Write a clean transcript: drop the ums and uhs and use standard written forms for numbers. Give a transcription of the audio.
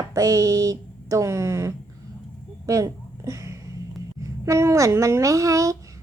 ไป ตรง เป็น มันเหมือนมันไม่ให้